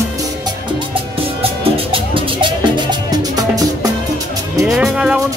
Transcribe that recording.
Miren a la